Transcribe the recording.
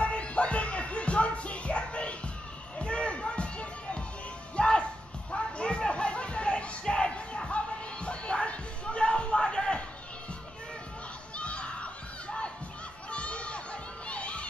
Any pudding if you don't eat your meat? You don't eat your meat? Yes! Can't you behind the big shed? Can you have any pudding? Stand still, laddie! Yes! Can't you behind the